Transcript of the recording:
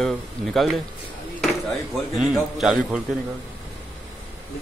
निकाल दे। चाबी खोल के निकाल। चाबी खोल के निकाल।